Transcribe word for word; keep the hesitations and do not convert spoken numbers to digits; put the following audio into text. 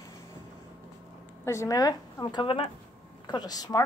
There's the mirror. I'm covering that because it's smart.